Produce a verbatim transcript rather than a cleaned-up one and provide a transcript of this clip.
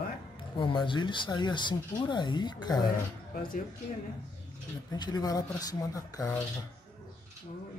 Pô, mas ele sair assim por aí, cara. Ué, fazer o quê, né? De repente ele vai lá pra cima da casa.